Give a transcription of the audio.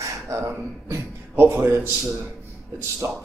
Hopefully it's stopped.